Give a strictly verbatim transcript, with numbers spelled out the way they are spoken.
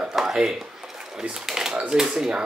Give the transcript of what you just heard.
जाता है। और इस प्रकार से इसे यहाँ।